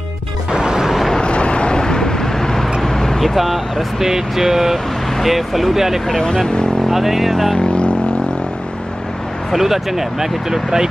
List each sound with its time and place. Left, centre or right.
0.5 s music: centre
0.8 s vehicle: centre
1.2 s vehicle: left; by 3.3 s centre
3.3 s speech: centre
6.3 s speech: centre
6.9 s speech: centre
7.5 s vehicle: left
9.5 s speech: centre